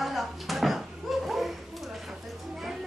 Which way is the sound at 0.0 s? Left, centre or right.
Centre.